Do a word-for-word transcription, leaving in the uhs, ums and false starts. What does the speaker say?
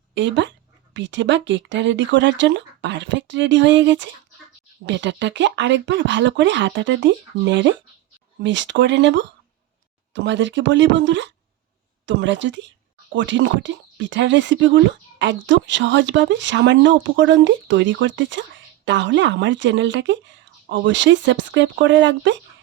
এবার পিঠে বা কেকটা রেডি করার জন্য পারফেক্ট রেডি হয়ে গেছে। ব্যাটারটাকে আরেকবার ভালো করে হাতাটা দিয়ে নেড়ে মিক্সড করে নেব। তোমাদেরকে বলি বন্ধুরা, তোমরা যদি কঠিন কঠিন পিঠার রেসিপিগুলো একদম সহজভাবে সামান্য উপকরণ দিয়ে তৈরি করতে চাও, তাহলে আমার চ্যানেলটাকে অবশ্যই সাবস্ক্রাইব করে রাখবে।